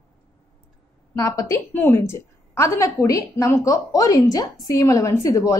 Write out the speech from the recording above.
43 inch. അതിനെ കൂടി നമുക്ക് 1 inch seam allowance ഇതുപോലെ.